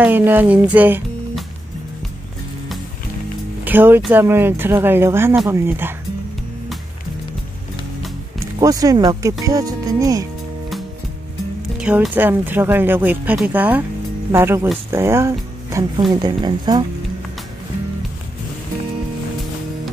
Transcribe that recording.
아이는 이제 겨울잠을 들어가려고 하나 봅니다. 꽃을 몇 개 피워주더니 겨울잠 들어가려고 이파리가 마르고 있어요. 단풍이 들면서.